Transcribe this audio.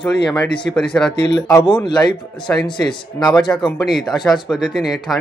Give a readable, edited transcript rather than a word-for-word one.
MIDC परिसरातील अबोन life sciences नावाच्या कंपनीत अशाच पद्धतीने ठाणे.